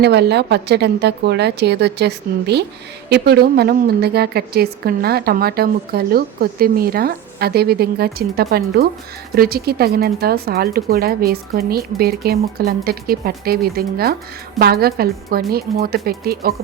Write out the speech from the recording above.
దానివల్ల పచ్చడంతా కూడా చేదొచ్చేస్తుంది. ఇప్పుడు మనం ముందుగా కట్ చేసుకున్న టమాటా ముక్కలు, కొత్తిమీర, అదేవిధంగా చింతపండు, రుచికి తగినంత సాల్ట్ కూడా వేసుకొని బీరకాయ ముక్కలంతటికీ పట్టే విధంగా బాగా కలుపుకొని మూత పెట్టి ఒక